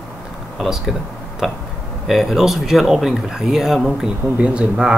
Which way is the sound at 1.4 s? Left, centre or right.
Centre.